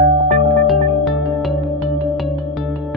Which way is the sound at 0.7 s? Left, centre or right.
Centre.